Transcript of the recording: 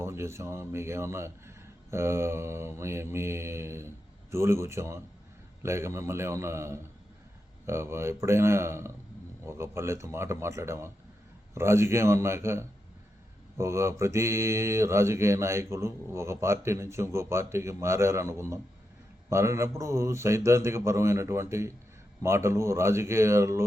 చేసామా? మీకు ఏమన్నా మీ మీ జోలికి వచ్చామా? లేక మిమ్మల్ని ఏమన్నా ఎప్పుడైనా ఒక పల్లెత్తు మాట మాట్లాడామా? రాజకీయం అన్నాక ఒక ప్రతి రాజకీయ నాయకులు ఒక పార్టీ నుంచి ఇంకో పార్టీకి మారారు అనుకుందాం. మారినప్పుడు సైద్ధాంతిక పరమైనటువంటి మాటలు రాజకీయాల్లో.